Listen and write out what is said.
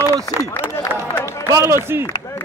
Aussi. Parle aussi.